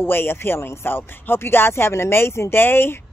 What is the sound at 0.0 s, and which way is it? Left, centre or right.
Speech, left.